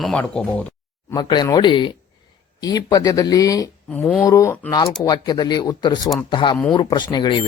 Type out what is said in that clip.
ಮಾಡ್ಕೋಬಹುದು. ಮಕ್ಕಳೇ ನೋಡಿ, ಈ ಪದ್ಯದಲ್ಲಿ 3-4 ವಾಕ್ಯದಲ್ಲಿ ಉತ್ತರಿಸುವಂತಹ ಮೂರು ಪ್ರಶ್ನೆಗಳಿವೆ.